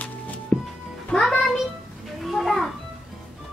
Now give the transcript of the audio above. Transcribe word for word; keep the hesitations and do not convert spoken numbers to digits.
ママみ、ほら。